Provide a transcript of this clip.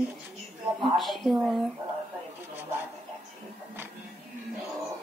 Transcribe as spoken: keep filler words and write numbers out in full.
Not sure.